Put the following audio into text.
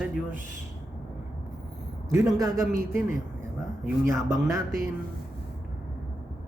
Diyos. Yun ang gagamitin eh. Diba? Yung yabang natin.